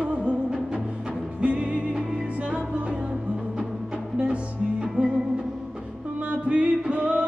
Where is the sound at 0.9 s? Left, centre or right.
Right.